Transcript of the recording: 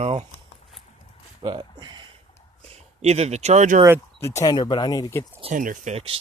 But either the charger or the tender, but I need to get the tender fixed.